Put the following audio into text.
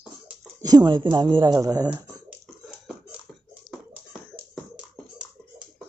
ఏమైతే నా మీద రాగలరా?